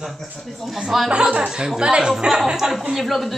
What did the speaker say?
On fera un vlog. On fera le premier vlog de.